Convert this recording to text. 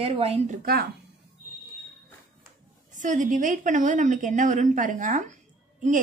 ஒய்ன்னு இருக்கா? ஸோ இது டிவைட் பண்ணும்போது நம்மளுக்கு என்ன வரும்னு பாருங்கள். இங்கே.